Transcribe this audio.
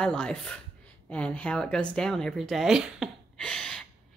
Life and how it goes down every day.